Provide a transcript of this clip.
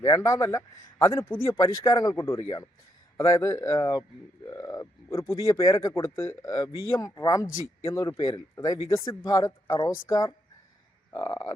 വേണ്ടാന്നല്ല, അതിന് പുതിയ പരിഷ്കാരങ്ങൾ കൊണ്ടുവരികയാണ്. അതായത് ഒരു പുതിയ പേരൊക്കെ കൊടുത്ത് VM Ramji എന്നൊരു പേരിൽ, അതായത് വികസിത് ഭാരത് റോസ്ഗാർ.